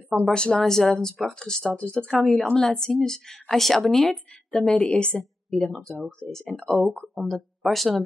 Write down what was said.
Van Barcelona zelf, onze prachtige stad. Dus dat gaan we jullie allemaal laten zien. Dus als je abonneert, dan ben je de eerste die daarvan op de hoogte is. En ook omdat Barcelona